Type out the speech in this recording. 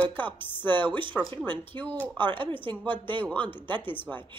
Cups, wish fulfillment. You are everything what they want. That is why.